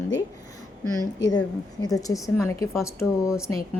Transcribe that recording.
ఇది వచ్చేసి మనకి ఫస్ట్ స్నేక్.